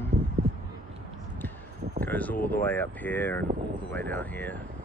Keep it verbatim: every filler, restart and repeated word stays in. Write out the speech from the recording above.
Goes all the way up here and all the way down here.